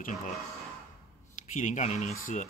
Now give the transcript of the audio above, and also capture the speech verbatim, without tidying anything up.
镜头，P 零杠零零四。